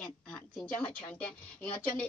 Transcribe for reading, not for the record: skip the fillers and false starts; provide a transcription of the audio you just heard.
啊，先將佢搶釘，然後將啲。